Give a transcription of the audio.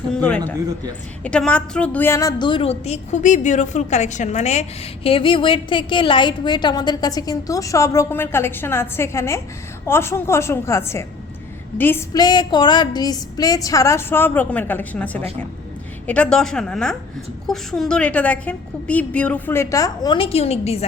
সুন্দর এটা। 2 রতি আছে। এটা মাত্র 2 আনা 2 রতি, খুবই বিউটিফুল কালেকশন। মানে হেভি ওয়েট থেকে লাইট ওয়েট আমাদের কাছে কিন্তু সব রকমের কালেকশন আছে এখানে, অসংখ্য অসংখ্য আছে। ডিসপ্লে করা, ডিসপ্লে ছাড়া সব রকমের কালেকশন আছে। দেখেন, এটা 10 আনা না? খুব সুন্দর এটা দেখেন, খুবই বিউটিফুল এটা, অনেক ইউনিক ডিজাইন।